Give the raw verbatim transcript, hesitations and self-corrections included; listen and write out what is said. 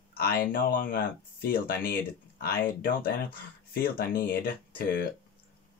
I no longer feel the need, I don't any feel the need to.